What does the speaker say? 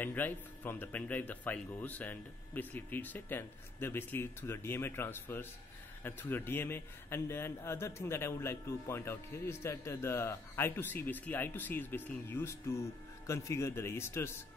Pen drive. From the pen drive the file goes and basically reads it, and they basically through the DMA transfers and through the DMA. And other thing that I would like to point out here is that the I2C, basically I2C is basically used to configure the registers.